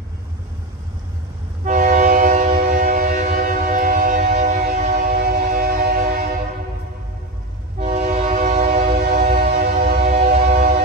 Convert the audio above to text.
(no speech)